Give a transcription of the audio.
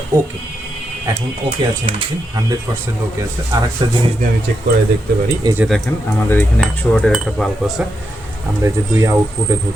ওকে, এখন ওকে আছে, মেশিন 100% ওকে আছে। আর একটা জিনিস দিয়ে আমি চেক করে দেখতে পারি, এই যে দেখেন আমাদের এখানে 100 ওয়াটের একটা বাল্ব আছে, আমরা এই যে দুই আউটপুটে।